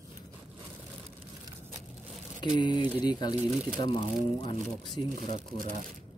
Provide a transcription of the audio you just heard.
Oke, jadi kali ini kita mau unboxing kura-kura.